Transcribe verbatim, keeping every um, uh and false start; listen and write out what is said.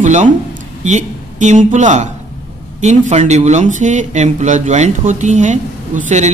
ये ampulla, infundibulum से ampulla joint होती हैं, उससे।